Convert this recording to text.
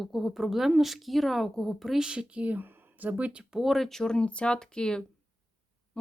У кого проблемна шкіра, у кого прищики, забиті пори, чорні цятки.